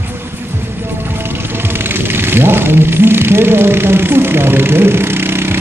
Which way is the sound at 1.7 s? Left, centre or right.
Right.